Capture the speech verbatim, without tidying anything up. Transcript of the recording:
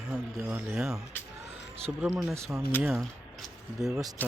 ದೇವಾಲಯ ಸುಬ್ರಹ್ಮಣ್ಯ ಸ್ವಾಮಿಯ ದೇವಸ್ಥಾನ.